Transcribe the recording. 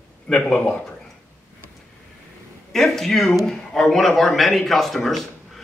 Nipple and lock ring. If you are one of our many customers